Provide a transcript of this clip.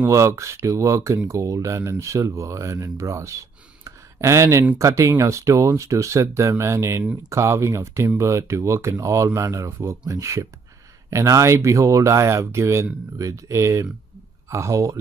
Works to work in gold and in silver and in brass, and in cutting of stones to set them, and in carving of timber to work in all manner of workmanship. And I, behold, I have given with him.